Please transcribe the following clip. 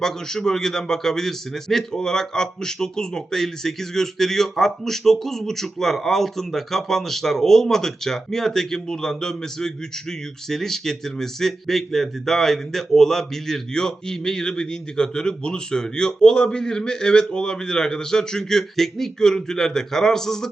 Bakın şu bölgeden bakabilirsiniz. Net olarak 69.58 gösteriyor. 69.5'lar altında kapanışlar olmadıkça Miatek'in buradan dönmesi ve güçlü yükseliş getirmesi beklenti dahilinde olabilir diyor. EMA Ribbon indikatörü bunu söylüyor. Olabilir mi? Evet, olabilir arkadaşlar. Çünkü teknik görüntülerde kararsızlık